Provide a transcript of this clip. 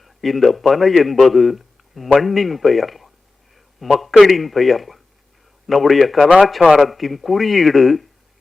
இந்த பனை என்பது மண்ணின் பெயர், மக்களின் பெயர், நம்முடைய கலாச்சாரத்தின் குறியீடு.